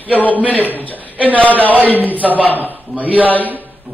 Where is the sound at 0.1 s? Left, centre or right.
Left.